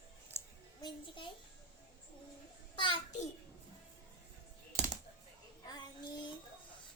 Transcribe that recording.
म्हणजे काय? पाटी आणि.